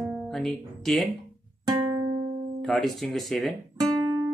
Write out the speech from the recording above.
अनि 10, थर्ड स्ट्रिङको 7।